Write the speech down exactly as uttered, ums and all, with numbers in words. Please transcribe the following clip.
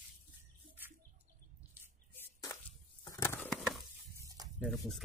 Dia rebus.